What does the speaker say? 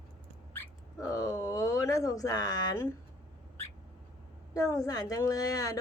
โอ้น่าสงสาร น่าสงสารจังเลยอ่ะ